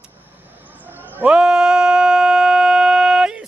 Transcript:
Ôi.